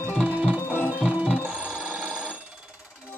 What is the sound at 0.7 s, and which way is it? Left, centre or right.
Music, right.